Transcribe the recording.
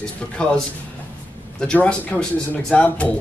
Is because the Jurassic Coast is an example.